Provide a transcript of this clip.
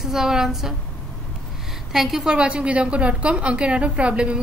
Is our answer. Thank you for watching Vidanko.com. অঙ্কের আরও problem এবং